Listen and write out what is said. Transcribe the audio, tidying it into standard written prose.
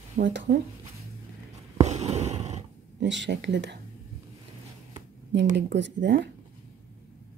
وادخل بالشكل ده، نملي الجزء ده.